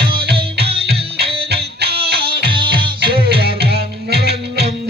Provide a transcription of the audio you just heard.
தோகை மயில் விரித்தாட. சேரார் நன்னம்.